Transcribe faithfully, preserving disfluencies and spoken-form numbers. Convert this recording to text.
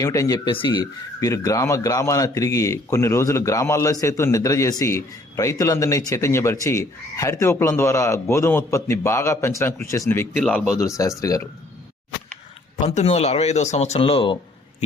ఏమిటని చెప్పేసి వీరు గ్రామ గ్రామాన తిరిగి కొన్ని రోజులు గ్రామాల్లో సైతం నిద్ర చేసి రైతులందరినీ చైతన్యపరిచి హరిత విప్లవం ద్వారా గోధుమ ఉత్పత్తిని బాగా పెంచడానికి కృషి చేసిన వ్యక్తి లాల్ బహదూర్ శాస్త్రి గారు. పంతొమ్మిది వందల అరవై ఐదవ సంవత్సరంలో.